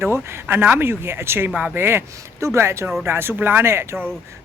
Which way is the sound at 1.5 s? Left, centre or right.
Right.